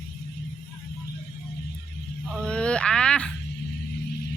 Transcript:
เออ อ่ะ